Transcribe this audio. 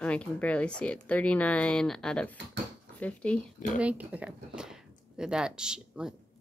I can barely see it. 39 out of 50, I think. Okay. So that.